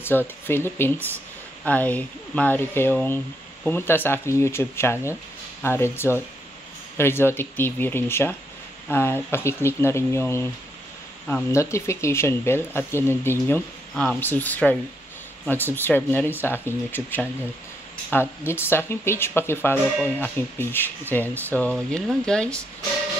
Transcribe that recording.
Exotic Philippines, ay maaari kayong pumunta sa aking YouTube channel, Redzotic TV rin siya. Pakiclick na rin yung notification bell at yun din yung subscribe. Mag-subscribe na rin sa aking YouTube channel. At dito sa aking page, paki-follow po yung aking page. Then, so, yun lang guys.